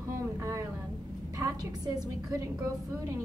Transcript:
Home in Ireland. Patrick says we couldn't grow food.